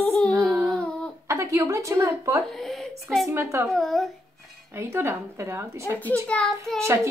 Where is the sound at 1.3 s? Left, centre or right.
Right.